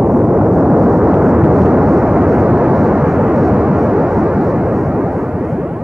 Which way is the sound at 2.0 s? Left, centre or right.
Centre.